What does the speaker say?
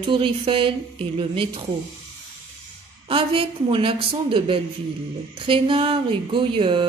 Tour Eiffel et le métro. Avec mon accent de Belleville, traînard et gouilleur.